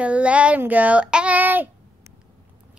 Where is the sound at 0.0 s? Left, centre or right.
Right.